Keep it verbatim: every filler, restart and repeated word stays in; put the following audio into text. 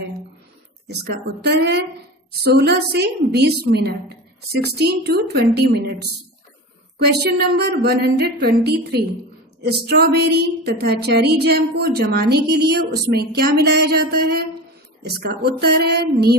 इसका उत्तर है सोलह से बीस minute, sixteen to twenty minutes. Question number one hundred twenty three, strawberry तथा चेरी जैम को जमाने के लिए उसमें क्या मिलाया जाता है? इसका उत्तर है नींबू।